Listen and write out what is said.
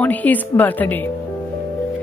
On his birthday.